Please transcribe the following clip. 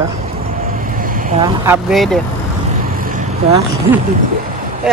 Yeah, upgraded. Yeah.